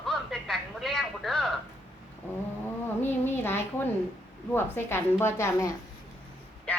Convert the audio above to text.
ร่วมด้วยกันมื้อแลงพุ่นเด้อ โอ้มีหลายคนรวบใส่กันบ่จ้าแม่ จ้